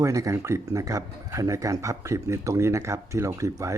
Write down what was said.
วยในการขลิบนะครับในการพับขลิบในตรงนี้นะครับที่เราขลิบไว้